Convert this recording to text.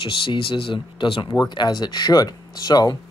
Just seizes and doesn't work as it should. So